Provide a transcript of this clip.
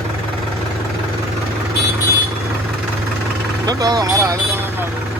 ಬಿಟ್ಟು ಹೋಗೋ ಮರ ಅದು.